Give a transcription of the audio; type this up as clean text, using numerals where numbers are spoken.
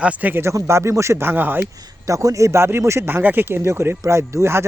আজ থেকে যখন বাবরি মসজিদ ভাঙা হয়, তখন এই বাবরি মসজিদ ভাঙাকে কেন্দ্র করে প্রায় 2000।